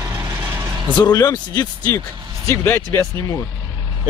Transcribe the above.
За рулем сидит Стик. Стик, дай тебя сниму.